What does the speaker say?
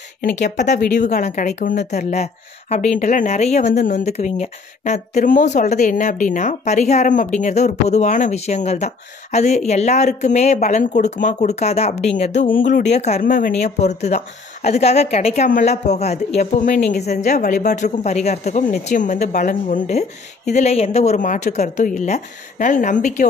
எனக்கு எப்போ தான் விடிவு காலம் கிடைக்கும்னு தெரில அப்படின்ட்டுலாம் நிறைய வந்து நொந்துக்குவீங்க. நான் திரும்பவும் சொல்கிறது என்ன அப்படின்னா, பரிகாரம் அப்படிங்கிறது ஒரு பொதுவான விஷயங்கள் தான். அது எல்லாருக்குமே பலன் கொடுக்குமா கொடுக்காதா அப்படிங்கிறது உங்களுடைய கர்ம வினையை பொறுத்து தான். அதுக்காக கிடைக்காமலாம் போகாது. எப்பவுமே நீங்கள் செஞ்ச வழிபாட்டுக்கும் பரிகாரத்துக்கும் நிச்சயம் வந்து பலன் உண்டு. இதில் எந்த ஒரு மாற்று கருத்தும் இல்லை. அதனால் நம்பிக்கை.